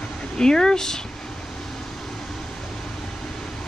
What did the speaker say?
Ears.